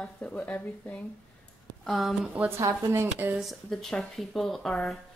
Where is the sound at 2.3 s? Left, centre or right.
Right.